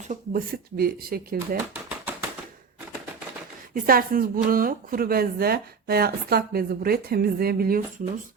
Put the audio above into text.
Çok basit bir şekilde. İsterseniz bunu kuru bezle veya ıslak bezle burayı temizleyebiliyorsunuz.